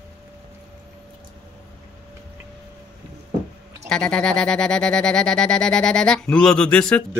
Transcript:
Да, да, да. 0 до 10?